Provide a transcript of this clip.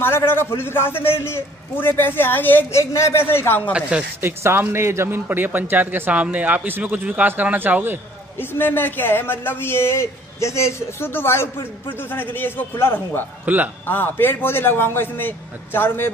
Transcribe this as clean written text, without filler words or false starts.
मालाखेड़ा का फुल विकास है मेरे लिए, पूरे पैसे आएंगे, एक नया पैसा नहीं खाऊंगा मैं। अच्छा, एक सामने ये जमीन पड़ी है पंचायत के सामने, आप इसमें कुछ विकास कराना चाहोगे? इसमें मैं क्या है, मतलब ये जैसे शुद्ध वायु प्रदूषण के लिए इसको खुला रहूंगा। खुला? हाँ, पेड़ पौधे लगवाऊंगा इसमें। चारों में।